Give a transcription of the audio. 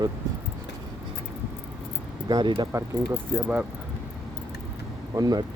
গাড়িটা পার্কিং করছি আবার অন্য।